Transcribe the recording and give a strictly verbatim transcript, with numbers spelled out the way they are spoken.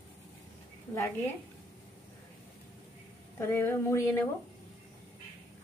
লাগিয়ে তাহলে এবার মুড়িয়ে নেব।